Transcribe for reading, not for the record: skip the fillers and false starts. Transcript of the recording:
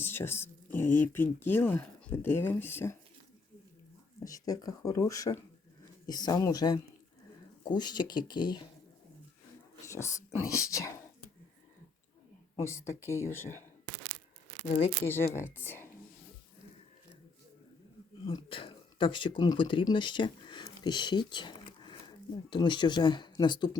Зараз я її підділа, подивимося. Бачите, яка хороша. І сам уже кущик, який зараз нижче. Ось такий уже великий живець. От. Так що, кому потрібно ще, пишіть, тому що вже наступний.